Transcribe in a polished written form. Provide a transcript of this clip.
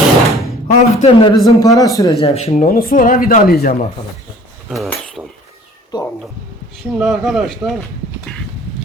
Hafiften de bir zımpara süreceğim şimdi onu. Sonra vidalayacağım arkadaşlar. Evet ustam. Dondu. Şimdi arkadaşlar.